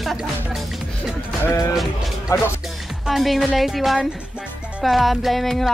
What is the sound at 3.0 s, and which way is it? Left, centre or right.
Speech, centre.